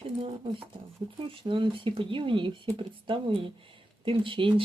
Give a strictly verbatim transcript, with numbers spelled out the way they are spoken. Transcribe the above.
Ось так. Гуцульщина, вони всі поділені і всі представлені тим чи іншим.